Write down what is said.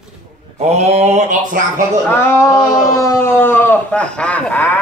អូដកស្រាផឹក។ អូ។